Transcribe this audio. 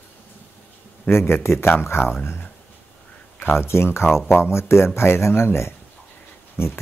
เรื่องจะติดตามข่าวนะ ข่าวจริงข่าวปลอมก็เตือนภัยทั้งนั้นแหละ มี